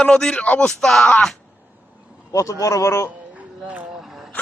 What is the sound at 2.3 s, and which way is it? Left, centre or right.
Speech, left.